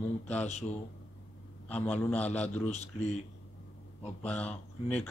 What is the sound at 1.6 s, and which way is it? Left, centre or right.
Speech, centre.